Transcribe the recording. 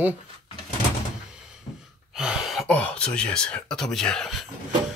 O, coś jest. A to będzie.